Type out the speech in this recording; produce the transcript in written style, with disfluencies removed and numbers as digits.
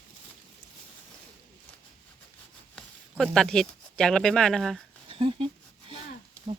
คนตัดเห็ดจากเราไปมานะคะ